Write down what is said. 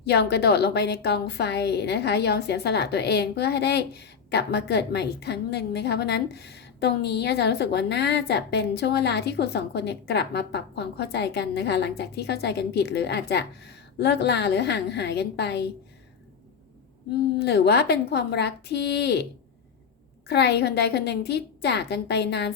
ยอมกระโดดลงไปในกองไฟนะคะ ยอมเสียสละตัวเองเพื่อให้ได้กลับมาเกิดใหม่อีกครั้งหนึ่งนะคะ เพราะนั้นตรงนี้อาจารย์รู้สึกว่าน่าจะเป็นช่วงเวลาที่คุณสองคนเนี่ยกลับมาปรับความเข้าใจกันนะคะ หลังจากที่เข้าใจกันผิดหรืออาจจะ เลิกลาหรือห่างหายกันไป หรือว่าเป็นความรักที่ ใครคนใดคนหนึ่งที่จากกันไปนาน